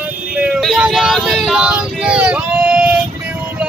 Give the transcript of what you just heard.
Indian Army long live! Long live.